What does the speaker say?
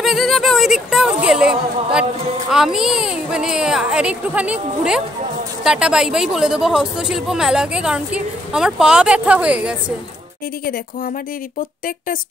বেজে যাবে ওই দিকটাও গেলে। বাট আমি মানে আর একটুখানি ঘুরে tata bye bye বলে দেবো হস্তশিল্প মেলাকে, কারণ কি আমার পা ব্যথা হয়ে গেছে। এদিকে দেখো আমার দিদি প্রত্যেকটা।